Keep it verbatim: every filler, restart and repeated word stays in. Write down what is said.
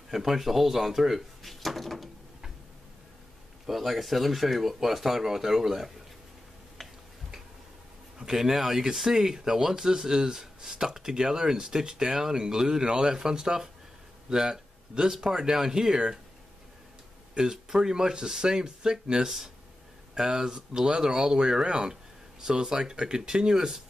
and punch the holes on through. But like I said, let me show you what, what I was talking about with that overlap. Okay, now you can see that once this is stuck together and stitched down and glued and all that fun stuff, that this part down here is pretty much the same thickness as the leather all the way around. So it's like a continuous